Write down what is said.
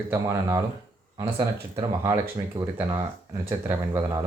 உரித்தமான நாளும் அனுச நட்சத்திரம் மகாலட்சுமிக்கு உரித்த நட்சத்திரம் என்பதனாலும்.